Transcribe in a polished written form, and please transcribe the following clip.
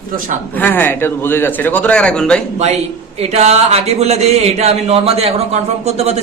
সাত। হ্যাঁ হ্যাঁ, এটা তো বোঝাই যাচ্ছে। এটা কত টাকা রাখবেন ভাই? ভাই এটা আগে বলে দিই, এটা আমি নর্মালি এখনো কনফার্ম করতে পারতেছি।